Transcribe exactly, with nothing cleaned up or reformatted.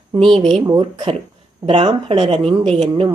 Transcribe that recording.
ನೀವೇ ಮೂರ್ಖರು. ಬ್ರಾಹ್ಮಣರ ನಿಂದೆಯನ್ನು.